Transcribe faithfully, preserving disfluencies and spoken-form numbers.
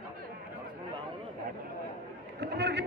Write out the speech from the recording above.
Kalaburagi.